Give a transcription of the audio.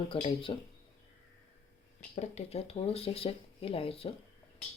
करायचं. परत त्याच्यात थोडंसं असं हे लावायचं.